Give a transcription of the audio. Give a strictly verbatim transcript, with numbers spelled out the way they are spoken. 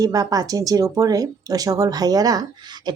বা পাঁচ ইঞ্চির উপরে, ওই সকল ভাইয়ারা।